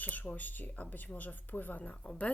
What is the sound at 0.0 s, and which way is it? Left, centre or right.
Speech, left.